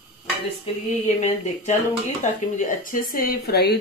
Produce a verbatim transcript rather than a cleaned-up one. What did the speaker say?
और इसके लिए ये मैं देगचा लूंगी ताकि मुझे अच्छे से फ्राई।